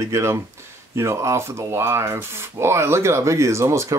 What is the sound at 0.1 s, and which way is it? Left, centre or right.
Speech, right.